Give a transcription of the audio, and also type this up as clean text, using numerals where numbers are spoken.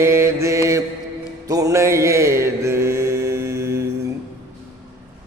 ஏது துணையேது?